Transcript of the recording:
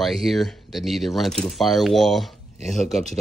Right here that need to run through the firewall and hook up to the